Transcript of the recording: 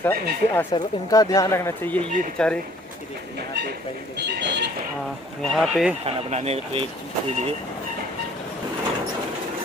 इनसे आशीर्वाद, इनका ध्यान रखना चाहिए ये बेचारे। यहाँ पे हाँ, यहाँ पे खाना बनाने के लिए।